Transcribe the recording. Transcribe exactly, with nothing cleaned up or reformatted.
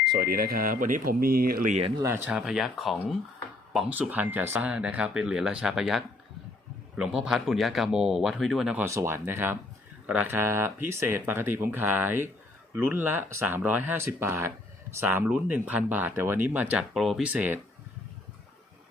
สวัสดีนะครับ วันนี้ผมมีเหรียญราชาพยัคฆ์ของป๋องสุพรรณจะสร้างนะครับ เป็นเหรียญราชาพยัคฆ์ หลวงพ่อพัดปุญญากาโม วัดห้วยด้วนนครสวรรค์นะครับ ราคาพิเศษปกติผมขายลุ้นละ สามร้อยห้าสิบ บาท สามลุ้น หนึ่งพัน บาท แต่วันนี้มาจัดโปรพิเศษ